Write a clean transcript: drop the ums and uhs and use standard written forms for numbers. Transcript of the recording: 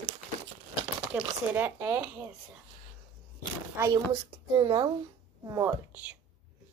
Que a pulseira é essa. Aí o mosquito não morde.